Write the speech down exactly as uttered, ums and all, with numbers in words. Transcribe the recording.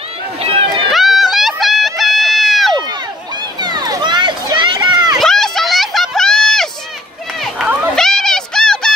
Go, Alyssa, go! Push, Alyssa, push! Finish, go, go!